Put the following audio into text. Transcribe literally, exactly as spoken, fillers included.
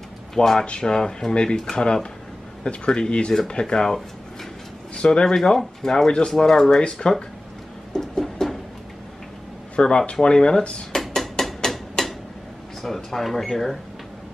Watch uh, and maybe cut up. It's pretty easy to pick out. So there we go. Now we just let our rice cook for about twenty minutes. Set a timer here.